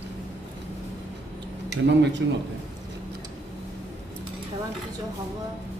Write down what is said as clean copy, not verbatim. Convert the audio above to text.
대만 맥주는 어때? 台湾啤酒好喝。